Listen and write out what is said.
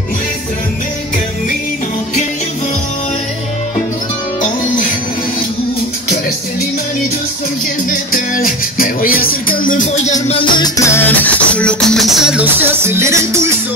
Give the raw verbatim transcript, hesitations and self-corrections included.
Muéstrame el camino que yo voy. Oh, tú, tú eres el imán y yo soy el metal. Me voy acercando y voy armando el plan. Solo con pensarlo se acelera el pulso.